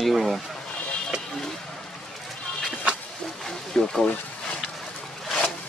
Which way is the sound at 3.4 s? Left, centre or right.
Centre.